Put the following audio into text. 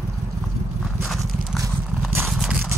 (no speech)